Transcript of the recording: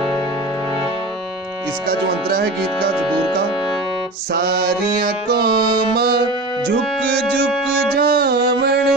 इसका जो अंतरा है गीत का, ज़बूर का, सारियां कौमां झुक झुक जावण।